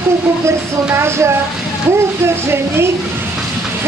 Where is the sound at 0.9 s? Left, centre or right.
Right.